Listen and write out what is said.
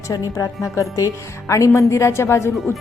चरणी प्रार्थना करते आणि मंदिराच्या बाजूला.